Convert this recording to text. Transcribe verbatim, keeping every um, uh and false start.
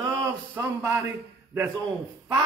Love somebody that's on fire.